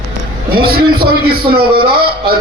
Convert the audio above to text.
Muslims వాళ్ళకి ఇస్తున్నావు కదా. అది.